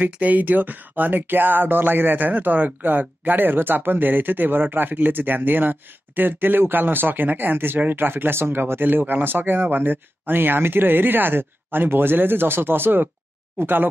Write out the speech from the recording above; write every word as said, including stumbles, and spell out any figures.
त्यही थियो। अनि क्या डर लागिरहेको थियो होइन, तर गाडीहरूको चाप पनि धेरै थियो, त्यही भएर ट्राफिकले चाहिँ ध्यान दिएन, त्यो त्यसले उकाल्न सकेन क्या। अनि त्यस पछाडि ट्राफिकलाई शङ्का भयो, त्यसले उकाल्न सकेन भन्ने, अनि हामीतिर हेरिरहेको थियो। अनि भोजेले चाहिँ जसो तसो उकालो।